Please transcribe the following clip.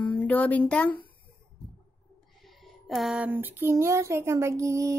2 bintang. Skin dia saya akan bagi.